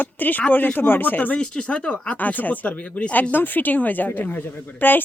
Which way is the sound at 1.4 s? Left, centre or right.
Centre.